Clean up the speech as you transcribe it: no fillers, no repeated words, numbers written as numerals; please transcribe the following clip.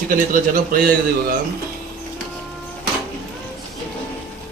Chicken ಈ ಥರ ಚೆನ್ನಾಗಿ ಫ್ರೈ ಆಗಿದೆ ಇವಾಗ.